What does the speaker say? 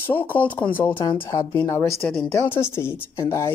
So-called consultant had been arrested in Delta State and I